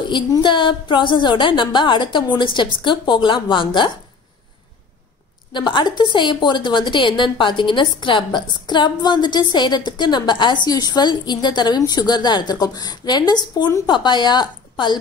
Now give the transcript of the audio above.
இந்த ப்ராசஸோட நம்ம அடுத்த 3 ஸ்டெப்ஸ்க்கு போகலாம் வாங்க. நம்ம அடுத்து செய்ய போகிறது வந்துட்டு என்னன்னு பார்த்தீங்கன்னா ஸ்க்ரப். ஸ்க்ரப் வந்துட்டு செய்கிறதுக்கு நம்ம ஆஸ் யூஷுவல் இந்த தடவையும் சுகர் தான் எடுத்திருக்கோம். 2 ஸ்பூன் பப்பாயா.